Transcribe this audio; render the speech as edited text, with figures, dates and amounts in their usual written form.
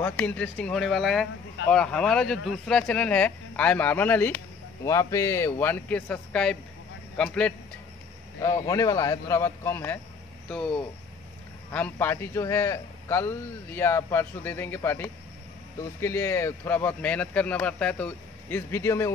बहुत ही इंटरेस्टिंग होने वाला है। और हमारा जो दूसरा चैनल है I am Arman Ali, वहाँ पे 1K subscribe complete होने वाला है, थोड़ा बहुत कम है। तो हम पार्टी जो है कल या परसों दे देंगे पार्टी, तो उसके लिए थोड़ा बहुत मेहनत करना पड़ता है। तो इस वीडियो में।